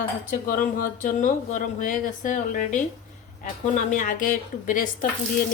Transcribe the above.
হচ্ছে গরম হওয়ার জন্য, গরম হয়ে গেছে অলরেডি। এখন আমি আগে একটু বেরেস্তা পুড়িয়ে।